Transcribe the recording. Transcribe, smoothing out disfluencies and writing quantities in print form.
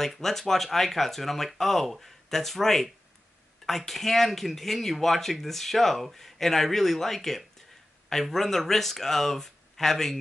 Like, let's watch Aikatsu, and I'm like, oh, that's right. I can continue watching this show, and I really like it. I run the risk of having